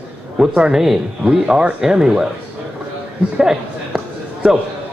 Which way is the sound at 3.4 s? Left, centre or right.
Centre.